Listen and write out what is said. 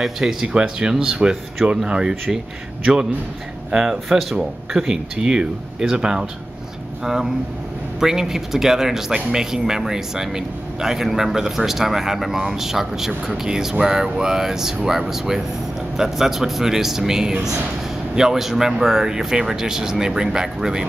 Five tasty questions with Jordan Horiuchi. Jordan, first of all, cooking to you is about? Bringing people together and just like making memories. I mean, I can remember the first time I had my mom's chocolate chip cookies, where I was, who I was with. That's what food is to me, is you always remember your favorite dishes and they bring back really